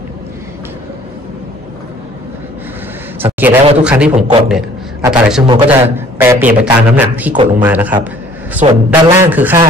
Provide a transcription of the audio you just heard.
สังเกตได้ว่าทุกครั้งที่ผมกดเนี่ยอัตราไหลเชิงมวลก็จะแปรเปลี่ยนไปตามน้ำหนักที่กดลงมานะครับ ส่วนด้านล่างคือค่า